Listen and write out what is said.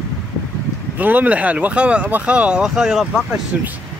ظلم الحال، واخا راه باقي الشمس.